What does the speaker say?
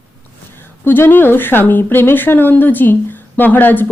পূজনীয় স্বামী প্রেমেশানন্দজি মহারাজ।